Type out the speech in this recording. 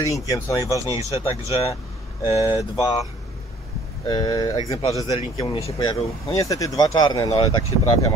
Linkiem, co najważniejsze, także dwa egzemplarze z Airlinkiem u mnie się pojawią. No niestety dwa czarne, no ale tak się trafia.